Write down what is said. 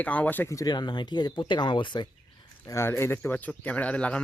অমাবস্যায় খিচুড়ি রান্না হয়, ঠিক আছে, প্রত্যেক অমাবস্যায়। আর এই দেখতে পাচ্ছ ক্যামেরা লাগানো।